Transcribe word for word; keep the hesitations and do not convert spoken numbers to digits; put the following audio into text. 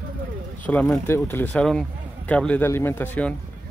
Solamente utilizaron cable de alimentación.